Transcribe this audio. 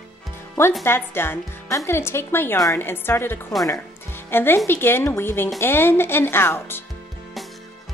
Once that's done, I'm going to take my yarn and start at a corner, and then begin weaving in and out.